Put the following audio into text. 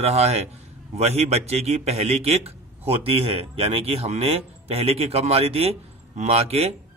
रहा है, वही बच्चे की पहली किक होती है। यानी कि हमने पहली किक कब मारी थी? माँ के।